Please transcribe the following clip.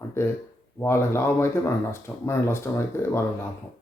అంటే వాళ్ళకి లాభం అయితే మనకు నష్టం, మన నష్టం అయితే వాళ్ళ లాభం.